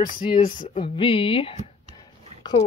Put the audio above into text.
Arceus V.